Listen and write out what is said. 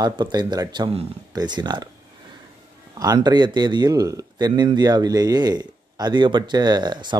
45 லட்சம் பேசினார். அன்றைய தேதியில் தென்னிந்தியாவிலேயே அதிகபட்ச.